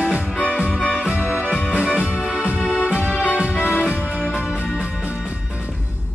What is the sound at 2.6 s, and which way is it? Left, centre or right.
Music, left.